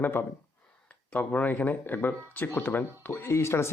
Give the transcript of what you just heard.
পাবেন। তো আপনারা এখানে একবার চেক করতে পারেন। তো এই স্ট্যাটাসে।